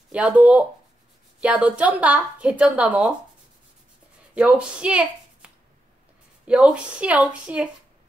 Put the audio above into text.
야, 너 쩐다. 개쩐다, 너. 역시. 역시, 역시.